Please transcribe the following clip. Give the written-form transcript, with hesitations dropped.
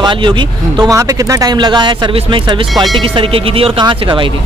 ली होगी, तो वहाँ पे कितना टाइम लगा है सर्विस में, सर्विस क्वालिटी किस तरीके की थी और कहाँ से करवाई थी?